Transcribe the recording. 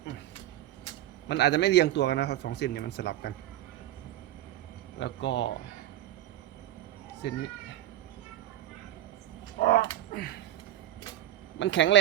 มันอาจจะไม่เรียงตัวกันนะครับสองเส้นเนี่ยมันสลับกัน แล้วก็ เส้นนี้ มันแข็งแรง